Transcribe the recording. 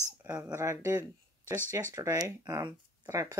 That I did just yesterday, that I put.